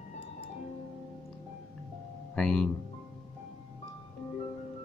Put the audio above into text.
و این.